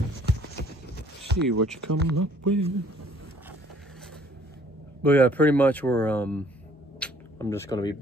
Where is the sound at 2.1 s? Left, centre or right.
Right.